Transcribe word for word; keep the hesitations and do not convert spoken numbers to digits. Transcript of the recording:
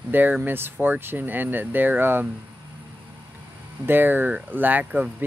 their misfortune and their um their lack of